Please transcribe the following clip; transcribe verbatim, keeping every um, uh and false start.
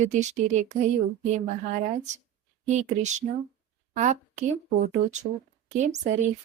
યુધિષ્ઠિરે કહ્યું, હે મહારાજ, હે કૃષ્ણ, આપ કેમ પોઢો છો? કેમ શરીફ?